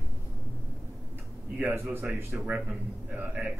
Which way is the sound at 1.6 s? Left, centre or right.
Right.